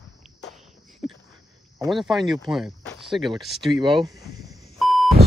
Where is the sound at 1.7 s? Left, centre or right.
Centre.